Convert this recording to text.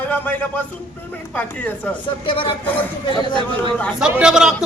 महिन्यापासून पेमेंट बाकी आहे सर. September ऑक्टोबरचे payment. सप्टेंबर.